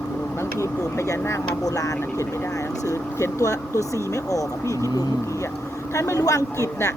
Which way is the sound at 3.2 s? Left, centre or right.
Left.